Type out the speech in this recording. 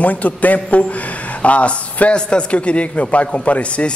Muito tempo as festas que eu queria que meu pai comparecesse.